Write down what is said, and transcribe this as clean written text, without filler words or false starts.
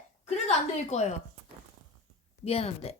그래도 안 들릴 거예요. 미안한데.